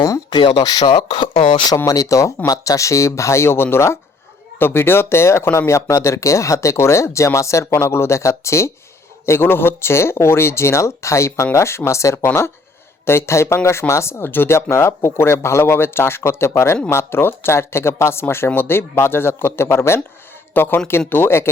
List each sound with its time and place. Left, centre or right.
0.3 s speech: left
0.5 s speech: left
1.7 s speech: left